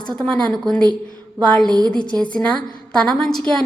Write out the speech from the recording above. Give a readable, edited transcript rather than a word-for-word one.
శాశ్వతమని అనుకుంది. వాళ్ళేది చేసినా తన మంచికే అని.